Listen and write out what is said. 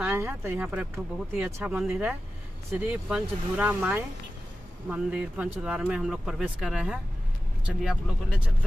आए हैं तो यहाँ पर एक बहुत ही अच्छा मंदिर है, श्री पंचधुरा माई मंदिर। पंचद्वार में हम लोग प्रवेश कर रहे हैं। चलिए आप लोग को ले चलते।